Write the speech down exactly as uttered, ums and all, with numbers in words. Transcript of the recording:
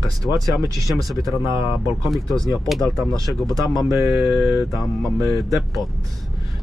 Sytuacja, a my ciśniemy sobie teraz na Bolkomik, to jest nieopodal tam naszego, bo tam mamy, tam mamy depot.